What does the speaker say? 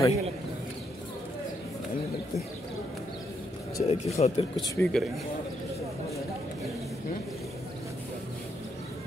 भाई लगते चाय की खातिर कुछ भी करेंगे।